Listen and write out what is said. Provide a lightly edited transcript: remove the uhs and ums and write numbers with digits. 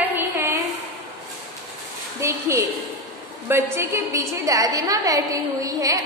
रही है। देखिए, बच्चे के पीछे दादी माँ बैठी हुई है।